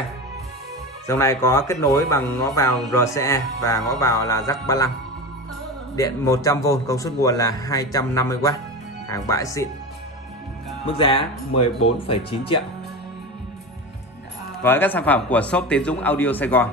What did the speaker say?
Dòng này có kết nối bằng ngõ vào RCA và ngõ vào là jack 35. Điện 100V, công suất nguồn là 250W, hàng bãi xịn. Mức giá 14,9 triệu. Với các sản phẩm của shop Tiến Dũng Audio Sài Gòn.